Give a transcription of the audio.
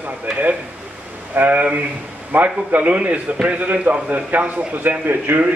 Night they had. Michael Galoun is the president of the Council for Zambia Jewry.